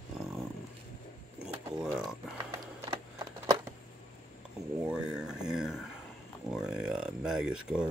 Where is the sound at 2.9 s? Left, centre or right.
Centre.